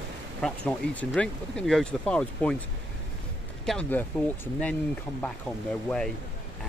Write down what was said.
Perhaps not eat and drink, but they're going to go to the farthest point, gather their thoughts, and then come back on their way.